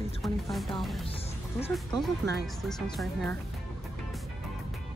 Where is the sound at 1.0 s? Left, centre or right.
Centre.